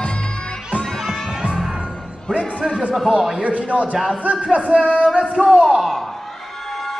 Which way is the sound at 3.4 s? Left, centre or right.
Right.